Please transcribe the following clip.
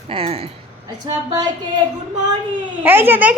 হ্যাঁ। সবাইকে good morning. এই যে।